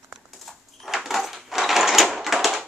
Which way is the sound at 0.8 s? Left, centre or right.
Centre.